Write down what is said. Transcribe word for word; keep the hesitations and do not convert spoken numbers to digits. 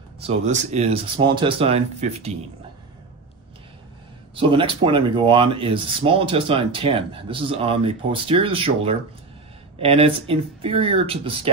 So this is small intestine fifteen. So the next point I'm gonna go on is small intestine ten. This is on the posterior of the shoulder, and it's inferior to the scapula.